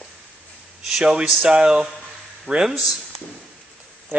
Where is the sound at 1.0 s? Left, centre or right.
Centre.